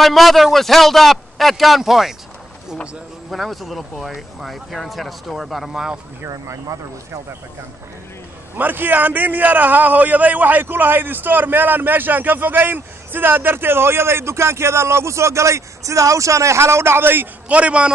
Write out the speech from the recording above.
My mother was held up at gunpoint. When I was a little boy, my parents had a store about a mile from here, and my mother was held up at gunpoint. Markii aan nin yar ahaa, hooyaday waxay ku lahayd store meelaan meeshaan ka fogayn. Sidaa darteed hooyaday dukaankeeda loogu soo galay. Sida hawshaan ay xala u dhacday qori baan.